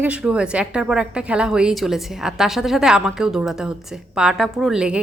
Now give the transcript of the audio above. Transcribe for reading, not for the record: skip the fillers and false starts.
শুরু হয়েছে, একটার পর একটা খেলা হয়েই চলেছে, আর তার সাথে সাথে আমাকেও দৌড়াতে হচ্ছে। পাটা পুরো লেগে।